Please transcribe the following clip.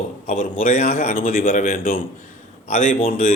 அவர் முறையாக அனுமதி பெற வேண்டும். அதே போன்று.